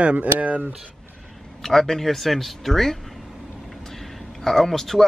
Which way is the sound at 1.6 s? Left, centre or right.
Centre.